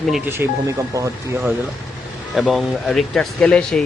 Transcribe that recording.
মিনিটে সেই ভূমিকম্প হয়ে গেল এবং রিক্টার স্কেলে সেই